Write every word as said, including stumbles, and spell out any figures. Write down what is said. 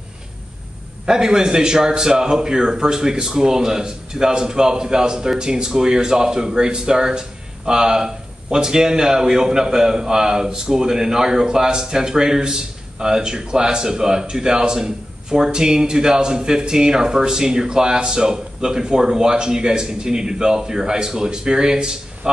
Happy Wednesday, Sharks. I uh, hope your first week of school in the two thousand twelve two thousand thirteen school year is off to a great start. Uh, once again, uh, we open up a, a school with an inaugural class, tenth graders. Uh, it's your class of uh, two thousand fourteen two thousand fifteen, our first senior class, so looking forward to watching you guys continue to develop through your high school experience.